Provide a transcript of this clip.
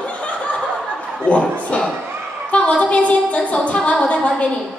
晚上。放我这边先，整首唱完我再还给你。